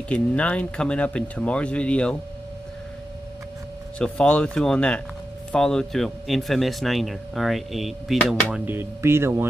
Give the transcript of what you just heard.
9 coming up in tomorrow's video. So follow through on that. Follow through. Infamous Niner. All right, 8. Be the one, dude. Be the one.